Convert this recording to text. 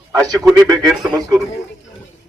अशी कुणी गैरसमज करून घेऊ.